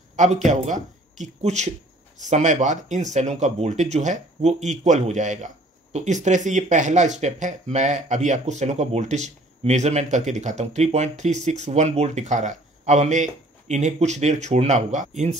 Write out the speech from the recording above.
अब क्या होगा कि कुछ समय बाद इन सेलों का वोल्टेज जो है वो इक्वल हो जाएगा। तो इस तरह से ये पहला स्टेप है। मैं अभी आपको सेलों का वोल्टेज मेजरमेंट करके दिखाता हूँ। 3.361 वोल्ट दिखा रहा है। अब हमें इन्हें कुछ देर छोड़ना होगा। इन।